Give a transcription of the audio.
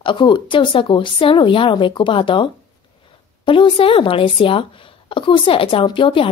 အခုကျုပ်စက်ကိုစမ်းလို့ရတော့မယ်ကိုပါတော့။ဘလို့စမ်းရမှာလဲဆရာ။အခုစက်အကြောင်းပြောပြ။